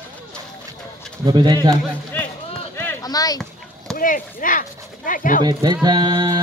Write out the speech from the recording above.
Providencia. Kamay. Providencia.